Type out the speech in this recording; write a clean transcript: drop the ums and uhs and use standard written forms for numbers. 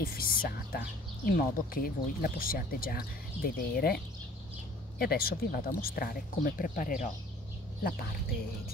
E fissata, in modo che voi la possiate già vedere. E adesso vi vado a mostrare come preparerò la parte di